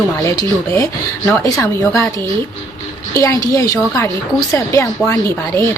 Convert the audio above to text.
မှာလည်းဒီလိုပဲနော် HIV ရောဂါတွေ AIDS ရဲ့ရောဂါတွေကူးစက်ပြန့်ပွားနေပါတယ်။